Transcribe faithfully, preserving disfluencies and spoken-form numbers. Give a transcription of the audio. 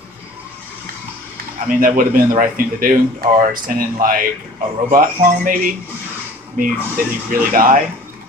I mean, that would have been the right thing to do. Or send in, like, a robot clone, maybe? I mean, did he really die?